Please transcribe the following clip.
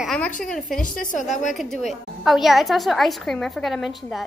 I'm actually going to finish this so that way I can do it. Oh yeah, it's also ice cream. I forgot to mention that.